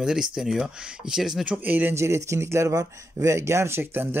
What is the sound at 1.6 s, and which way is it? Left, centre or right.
Speech, right.